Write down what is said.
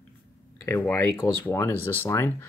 Okay, y equals 1 is this line.